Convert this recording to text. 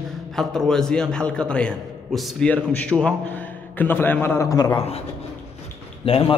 بحال ال troisième بحال ال quatrième. والسفليه راكم شفتوها، كنا في العمارة رقم 4. العمارة.